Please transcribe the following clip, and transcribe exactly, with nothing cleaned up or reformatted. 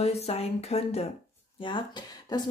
Sein könnte. Ja, das